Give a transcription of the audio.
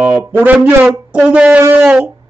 보람양 고마워요.